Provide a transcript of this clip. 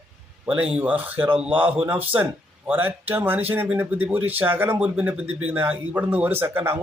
വലൻ യുഅഖിറല്ലാഹു നഫ്സൻ, ഒരൊറ്റ മനുഷ്യനെ പിന്നെ ഒരു ശകലം പോലും പിന്നെ പിന്തിപ്പിക്കുന്ന, ഇവിടുന്ന് ഒരു സെക്കൻഡ്.